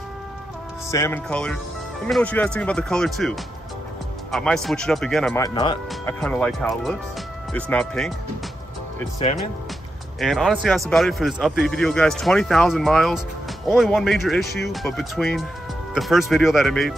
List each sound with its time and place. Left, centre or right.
0.9 s speech: centre
5.4 s speech: centre
6.2 s speech: centre
10.2 s speech: centre